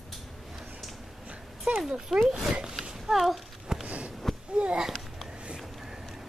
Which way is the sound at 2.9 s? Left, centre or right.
Centre.